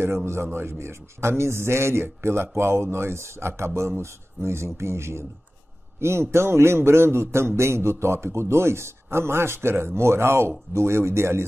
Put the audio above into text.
Geramos a nós mesmos, a miséria pela qual nós acabamos nos impingindo. E então, lembrando também do tópico 2, a máscara moral do eu idealizado.